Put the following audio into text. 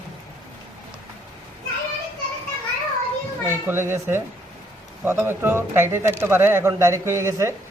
এই খুলে গেছে। প্রথম একটু টাইটই থাকতে পারে, এখন ডাইরেক্ট হয়ে গেছে।